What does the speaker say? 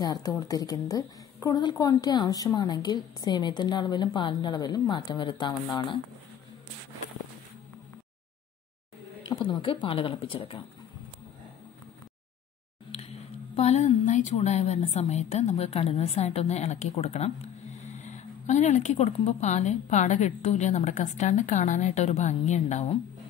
ചേർത്ത് കൊടുത്തിരിക്കുന്നത്. കൂടുതൽ ക്വാണ്ടിറ്റി ആവശ്യമാണെങ്കിൽ സേമിയത്തിന്റെ അളവിലും പാലിന്റെ അളവിലും മാറ്റം വരുത്താവുന്നതാണ്. അപ്പോൾ നമുക്ക് പാല് തിളപ്പിച്ചെടുക്കാം. പാല് നന്നായി ചൂടായി വരുന്ന സമയത്ത് നമുക്ക് കണ്ടിന്യൂസ് ആയിട്ടൊന്ന് ഇളക്കി കൊടുക്കണം. അങ്ങനെ ഇളക്കി കൊടുക്കുമ്പോൾ പാല് പാട കിട്ടൂല, നമ്മുടെ കസ്റ്റാർഡിന് കാണാനായിട്ടൊരു ഭംഗിയുണ്ടാവും.